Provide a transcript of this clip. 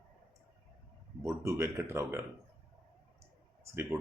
బొడ్డు వెంకట్రావు గారు, శ్రీ.